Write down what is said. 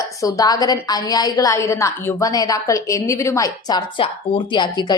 സുധാകരൻ അനുയായികളായിരുന്ന യുവ നേതാക്കൾ എന്നിവരുമായി ചർച്ച പൂർത്തിയാക്കി.